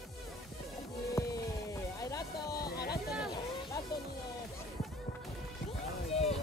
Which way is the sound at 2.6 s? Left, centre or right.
Left.